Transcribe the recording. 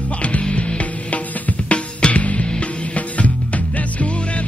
Descubre.